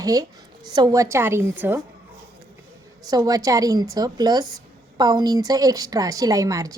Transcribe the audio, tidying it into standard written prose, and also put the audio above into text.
आहे 4.25 inch, 4.25 inch plus 0.75 inch extra शिलाई margin.